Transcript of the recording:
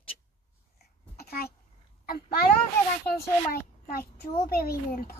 Okay. My mom says I can see my strawberries in.